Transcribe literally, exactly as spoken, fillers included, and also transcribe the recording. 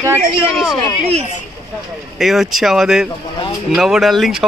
এই হচ্ছে আমাদের নব ডার্লিং।